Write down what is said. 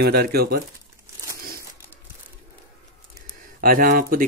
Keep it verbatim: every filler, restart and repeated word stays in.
मदार के ऊपर। आज हम आपको।